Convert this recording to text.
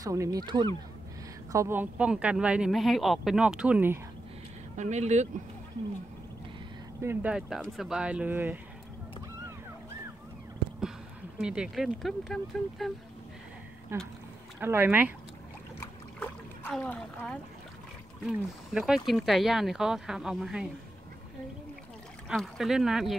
ส่งนี่มีทุ่น เขาป้องกันไว้นี่ไม่ให้ออกไปนอกทุ่นนี่ มันไม่ลึก เล่นได้ตามสบายเลย มีเด็กเล่นตุ้มตั้มตุ้มตั้ม อ่ะ อร่อยไหม อร่อยครับ เดี๋ยวค่อยกินไก่ย่างเนี่ยเขาทำเอามาให้ เอาไปเล่นน้ำอีก